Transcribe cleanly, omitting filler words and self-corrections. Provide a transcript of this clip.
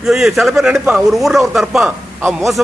சில பேர் நினைப்பான், ஒரு ஊர்ல ஒருத்தர் இருப்பான், அவன் மோசம்.